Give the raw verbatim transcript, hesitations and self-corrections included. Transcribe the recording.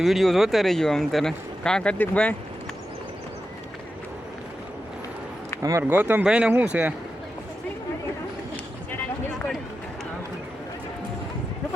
Video જોતા રહીજો આમ તને. કાં કાર્તિકભાઈ, અમારે ગૌતમભાઈને શું છે?